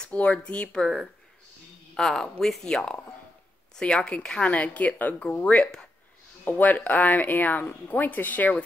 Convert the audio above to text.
Explore deeper with y'all, so y'all can kind of get a grip of what I am going to share with.